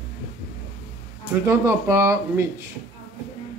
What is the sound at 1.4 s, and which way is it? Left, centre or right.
Speech, centre.